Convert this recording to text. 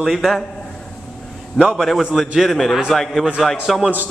Believe that? No, but it was legitimate. It was like someone stole.